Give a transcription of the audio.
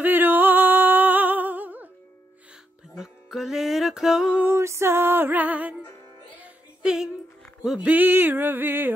It all. But look a little closer and thing will be revealed.